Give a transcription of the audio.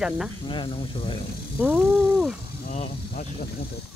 않나? 네, 너무 좋아요. 오. 아, 날씨가 너무 좋다.